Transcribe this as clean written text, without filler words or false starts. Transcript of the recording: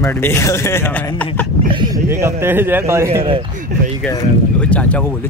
एक हफ्ते में जो है कॉलेज। सही कह रहा है। वो चाचा को बोले।